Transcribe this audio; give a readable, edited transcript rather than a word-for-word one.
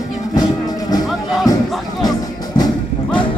Mamy szwadron kawalerii Wojska Polskiego.